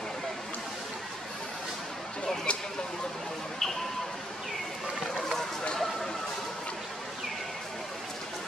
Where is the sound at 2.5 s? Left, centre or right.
Left.